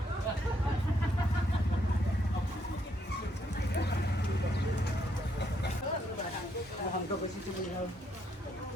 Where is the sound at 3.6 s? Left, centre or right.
Left.